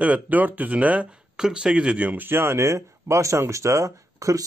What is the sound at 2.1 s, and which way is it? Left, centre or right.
Speech, right.